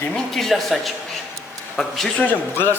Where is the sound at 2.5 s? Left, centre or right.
Left.